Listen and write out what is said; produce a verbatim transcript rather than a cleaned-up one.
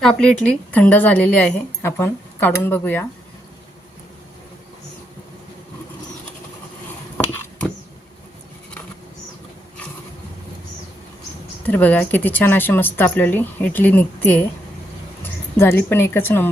आपली इडली थंड झालेली आहे, आपण काढून बघूया. तर बघा किती छान अशी मस्त आपल्याला इडली निघते, झाली पण एकच नंबर.